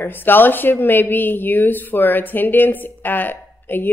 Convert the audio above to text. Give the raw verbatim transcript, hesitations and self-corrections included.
Scholarship may be used for attendance at a